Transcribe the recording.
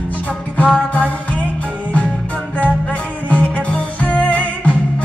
지겹게 걸어다닌 이 길, 근데 왜 이리 예쁜지.